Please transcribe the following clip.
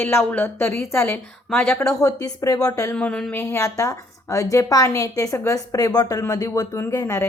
लावलं तरी चालेल. माझ्याकडं होती स्प्रे बॉटल, म्हणून मी हे आता जे पाणी आहे ते सगळं स्प्रे बॉटलमध्ये ओतून घेणार आहे.